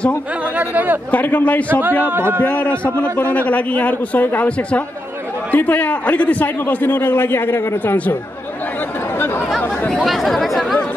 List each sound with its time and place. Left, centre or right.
0.6 s speech: right
1.1 s a man's voice: left
2.0 s a man's voice: right
2.4 s a man's voice: left
10.0 s chatter: centre